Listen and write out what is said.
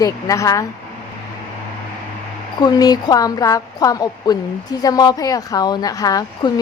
ด็กๆนะคะ คุณมีความรักความอบอุ่นที่จะมอบให้กับเขานะคะคุณ